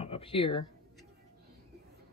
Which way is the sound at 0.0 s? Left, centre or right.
Centre.